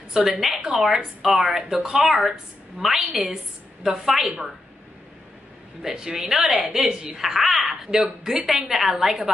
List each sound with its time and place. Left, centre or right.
0.2 s a woman's voice: centre
2.0 s a woman's voice: centre
5.8 s a woman's voice: centre